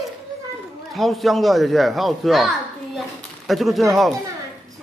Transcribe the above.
超香的，姐姐，好好吃哦。哎，这个真的好。